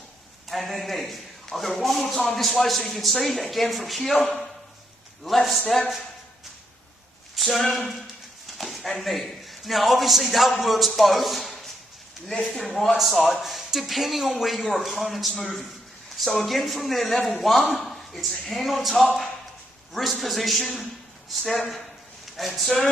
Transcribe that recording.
and then knee. I'll go one more time this way so you can see. Again from here, left step, turn, and knee. Now obviously that works both left and right side, depending on where your opponent's moving. So again, from their level one, it's hand on top, wrist position, step, and turn.